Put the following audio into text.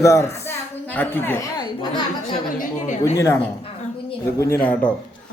അക്കിക്ക് കുഞ്ഞിനാണോ? ഇത് കുഞ്ഞിനാ കേട്ടോ.